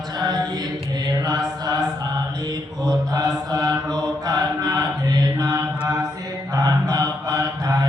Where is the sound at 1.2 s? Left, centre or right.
Right.